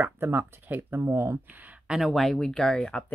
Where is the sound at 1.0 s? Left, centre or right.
Right.